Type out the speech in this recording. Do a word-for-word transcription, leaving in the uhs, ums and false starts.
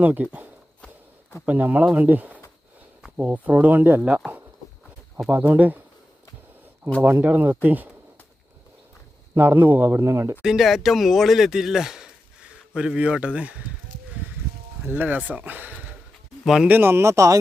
നോക്കി. അപ്പം നമ്മളെ വണ്ടി ഓഫ് റോഡ് വണ്ടിയല്ല. അപ്പോൾ അതുകൊണ്ട് നമ്മളെ വണ്ടി അവിടെ നിർത്തി നടന്നു പോകാം അവിടുന്ന് കണ്ട്. ഇതിന്റെ ഏറ്റവും മുകളിലെത്തിയിട്ടില്ല ഒരു വ്യൂ ആട്ടത്, നല്ല രസം. വണ്ടി നന്ന താഴെ.